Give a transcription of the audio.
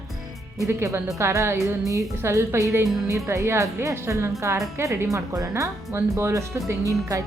ಇದಕ್ಕೆ ಬಂದು ಖಾರ ಇದು ನೀರು ಸ್ವಲ್ಪ ಇದೆ, ಇನ್ನು ನೀರು ಡ್ರೈ ಆಗಲಿ. ಅಷ್ಟರಲ್ಲಿ ನಾನು ಖಾರಕ್ಕೆ ರೆಡಿ ಮಾಡ್ಕೊಳ್ಳೋಣ. ಒಂದು ಬೌಲಷ್ಟು ತೆಂಗಿನಕಾಯಿ.